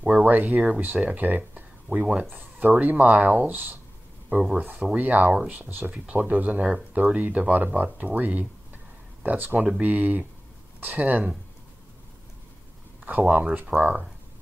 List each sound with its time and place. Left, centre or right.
0.2 s speech: right
1.5 s a sound: right
2.2 s speech: right
4.4 s speech: centre
13.3 s speech: right